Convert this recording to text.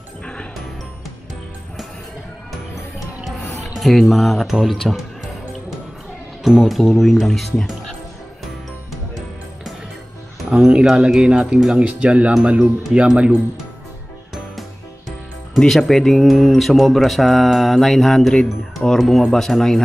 Ayun mga katolits, oh. Tumutulo yung langis niya. Ang ilalagay nating langis dyan, Yamalube. Hindi siya pwedeng sumobra sa 900 or bumaba sa 900.